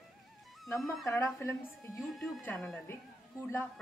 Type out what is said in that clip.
ನಮ್ಮ Kannada films YouTube ಚಾನಲಲ್ಲಿ ಕೂಡ್ಲಾ.